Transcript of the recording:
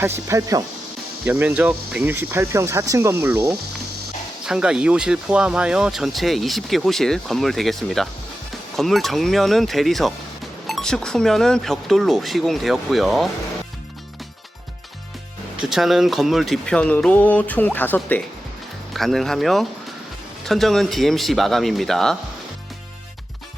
88평, 연면적 168평 4층 건물로 상가 2호실 포함하여 전체 20개 호실 건물 되겠습니다. 건물 정면은 대리석, 측 후면은 벽돌로 시공되었고요. 주차는 건물 뒤편으로 총 5대 가능하며 천정은 DMC 마감입니다.